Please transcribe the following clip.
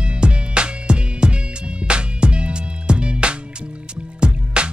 (no speech)